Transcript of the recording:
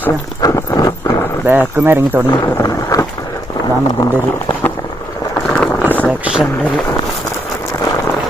Back നിന്ന് ഇറങ്ങി തുടങ്ങിയപ്പോൾ തന്നെ. അതാണ് ഇതിന്റെ ഒരു സെക്ഷന്റെ ഒരു.